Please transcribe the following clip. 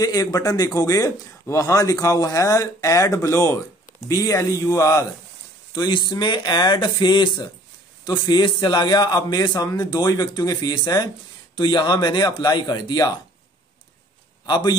एक बटन देखोगे, वहां लिखा हुआ है add blur, BLUR, तो इसमें ऐड फेस, तो फेस चला गया। अब मेरे सामने दो ही व्यक्तियों के फेस हैं, तो यहां मैंने अप्लाई कर दिया। अब।